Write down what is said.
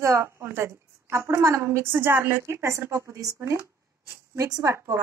ఉంటుంది. అప్పుడు మనం మిక్స్ జార్లోకి పెసరపప్పు తీసుకుని మిక్స్ పట్టుకోవాలి.